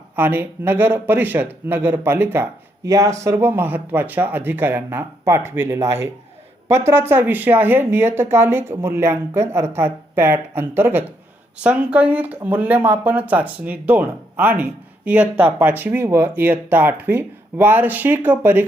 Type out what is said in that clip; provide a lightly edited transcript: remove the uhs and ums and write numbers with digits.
आणि नगर परिषद, नगरपालिका या सर्व महत्त्वाच्या अधिकाऱ्यांना पाठविलेला आहे. पत्राचा विषय आहे नियतकालिक मूल्यांकन अर्थात पॅट अंतर्गत संकलित मूल्यमापन चाचणी 2 आणि इयत्ता पाचवी व इयत्ता आठवी वार्षिक परीक्षा.